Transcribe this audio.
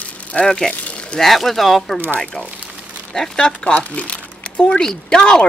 Okay, that was all for Michael's. That stuff cost me $40.